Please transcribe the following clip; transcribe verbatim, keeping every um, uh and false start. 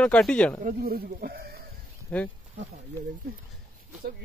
काटी जाना। रजगो रजगो। है।